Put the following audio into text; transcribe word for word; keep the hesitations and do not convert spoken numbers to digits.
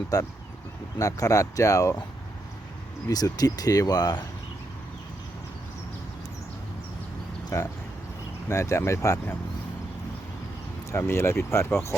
ต นาคราชเจ้า วิสุทธิเทวา ก็ น่าจะไม่พลาดนะครับ ถ้ามีอะไรผิดพลาดก็ขอ